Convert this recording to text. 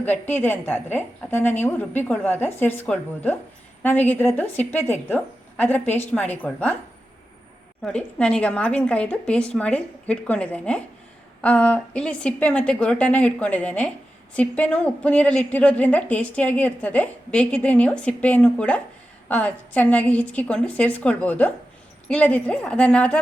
ಗಟ್ಟಿ ಇದೆ ಅಂತಾದರೆ ಅದನ್ನು ನೀವು ರುಬ್ಬಿಕೊಳ್ಳುವಾಗ ಸೇರಿಸ್ಕೊಳ್ಬೋದು. ನಾವೀಗ ಇದರದ್ದು ಸಿಪ್ಪೆ ತೆಗೆದು ಅದರ ಪೇಸ್ಟ್ ಮಾಡಿಕೊಳ್ಳುವ. ನೋಡಿ, ನಾನೀಗ ಮಾವಿನಕಾಯಿದು ಪೇಸ್ಟ್ ಮಾಡಿ ಇಟ್ಕೊಂಡಿದ್ದೇನೆ. ಇಲ್ಲಿ ಸಿಪ್ಪೆ ಮತ್ತು ಗೊರಟನ್ನು ಇಟ್ಕೊಂಡಿದ್ದೇನೆ. ಸಿಪ್ಪೆನೂ ಉಪ್ಪು ನೀರಲ್ಲಿ ಇಟ್ಟಿರೋದ್ರಿಂದ ಟೇಸ್ಟಿಯಾಗಿ ಇರ್ತದೆ. ಬೇಕಿದ್ದರೆ ನೀವು ಸಿಪ್ಪೆಯನ್ನು ಕೂಡ ಚೆನ್ನಾಗಿ ಹಿಚ್ಕಿಕೊಂಡು ಸೇರಿಸ್ಕೊಳ್ಬೋದು. ಇಲ್ಲದಿದ್ದರೆ ಅದನ್ನು ಅಥವಾ.